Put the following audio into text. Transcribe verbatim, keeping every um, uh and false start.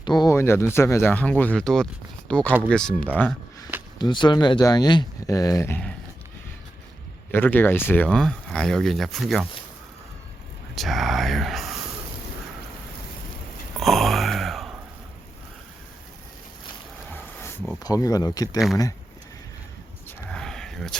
또 이제 눈썰매장 한 곳을 또, 또 가보겠습니다. 눈썰매장이 예, 여러 개가 있어요. 아, 여기 이제 풍경. 자, 어휴. 뭐 범위가 넓기 때문에 자, 이거.